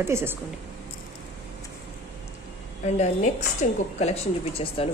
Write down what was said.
తీసేసుకోండి. And next ఇంకొక collection చూపించేస్తాను.